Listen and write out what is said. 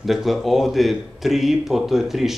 Dakle, ovde je 3,5, to je 3.